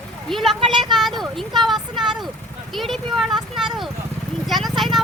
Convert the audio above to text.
వీళ్ళొక్కళ్ళే కాదు, ఇంకా వస్తున్నారు. టీడీపీ వాళ్ళు వస్తున్నారు, జనసేన.